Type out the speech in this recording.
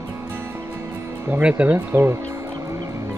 कवळ्याचं ना, कवळ.